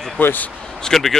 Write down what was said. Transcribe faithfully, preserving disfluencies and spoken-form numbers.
The place. It's gonna be good.